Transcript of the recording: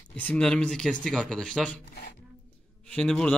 İsimlerimizi kestik arkadaşlar. Şimdi buradan.